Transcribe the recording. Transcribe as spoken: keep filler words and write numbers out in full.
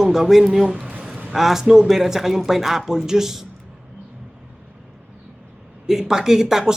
Gawin yung uh, snowberry at saka yung pineapple juice. Ipakita ko.